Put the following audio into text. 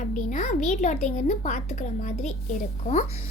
அப்படின்னா வீட்டில் ஒருத்தங்க இருந்து பார்த்துக்கிற மாதிரி இருக்கும்.